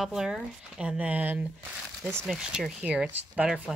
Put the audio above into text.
And then this mixture here, it's butterfly.